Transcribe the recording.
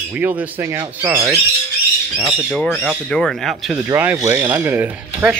Wheel this thing outside, out the door, out the door, and out to the driveway, and I'm going to pressure.